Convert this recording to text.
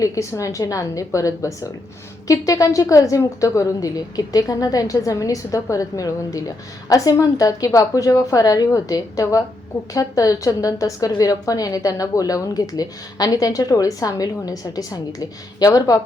लेकीसुनांचे नांदणे परत बसवले. कित्येकांची कर्जे मुक्त करून दिले. कित्येकांना त्यांच्या जमिनीसुद्धा परत मिळवून दिल्या. असे म्हणतात की बापू जेव्हा फरारी होते तेव्हा कुख्यात चंदन तस्कर वीरप्पन याने त्यांना बोलावून घेतले आणि त्यांच्या टोळीत सामील होण्यासाठी सांगितले. यावर बापू.